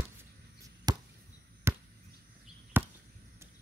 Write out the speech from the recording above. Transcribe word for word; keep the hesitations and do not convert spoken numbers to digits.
(no speech)